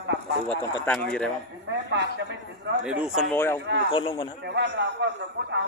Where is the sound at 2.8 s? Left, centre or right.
Centre.